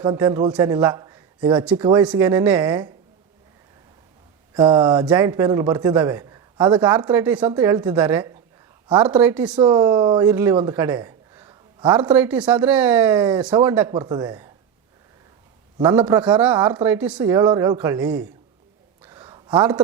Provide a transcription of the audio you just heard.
ಅಂತೇನು ರೂಲ್ಸ್ ಏನಿಲ್ಲ. ಈಗ ಚಿಕ್ಕ ವಯಸ್ಸಿಗೇನೇ ಜಾಯಿಂಟ್ ಪೇನ್ಗಳು ಬರ್ತಿದ್ದಾವೆ. ಅದಕ್ಕೆ ಆರ್ಥರೈಟಿಸ್ ಅಂತ ಹೇಳ್ತಿದ್ದಾರೆ. ಆರ್ಥರೈಟಿಸು ಇರಲಿ ಒಂದು ಕಡೆ, ಆರ್ಥರೈಟಿಸ್ ಆದರೆ ಸೌಂಡ್ ಯಾಕೆ ಬರ್ತದೆ? ನನ್ನ ಪ್ರಕಾರ ಆರ್ಥರೈಟಿಸ್ ಹೇಳೋರು ಹೇಳ್ಕೊಳ್ಳಿ.